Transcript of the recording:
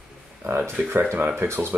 to the correct amount of pixels.